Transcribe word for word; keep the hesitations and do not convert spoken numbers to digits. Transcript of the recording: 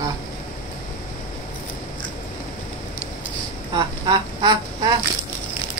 Ah, ah, ah, ah.